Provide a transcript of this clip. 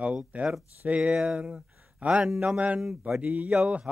Altered sair, and no man body you'll.